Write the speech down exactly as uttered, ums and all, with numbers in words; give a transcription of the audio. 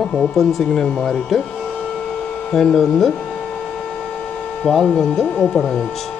Open signal மாறிட்டு and வந்து valve வந்து ஓப்பன் ஆகிடுச்சு.